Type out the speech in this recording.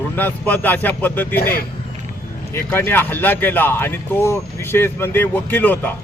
घृणास्पद अशा पद्धतीने एकाने हल्ला केला आणि तो विशेष म्हणजे वकील होता.